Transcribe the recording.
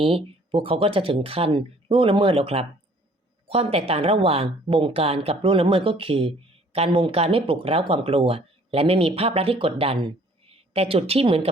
พวกเขาก็จะถึงขั้นล่วงละเมิดแล้วครับ ความแตกต่างระหว่างบงการกับล่วงละเมิดก็คือ การบงการไม่ปลุกเร้าความกลัว และไม่มีภาพลักษณ์ที่กดดัน แต่จุดที่เหมือนกับ